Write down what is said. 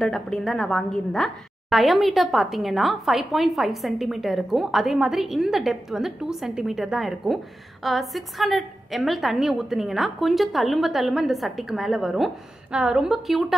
அப்படின்னு தான் நான் வாங்கியிருந்தேன். டயமீட்டர் பார்த்தீங்கன்னா 5.5 சென்டிமீட்டர் இருக்கும். அதே மாதிரி இந்த டெப்த் வந்து 2 சென்டிமீட்டர் தான் இருக்கும். 600 ml தண்ணியை ஊற்றுனீங்கன்னா கொஞ்சம் தழும்ப தழும்ப இந்த சட்டிக்கு மேலே வரும். ரொம்ப க்யூட்டாக.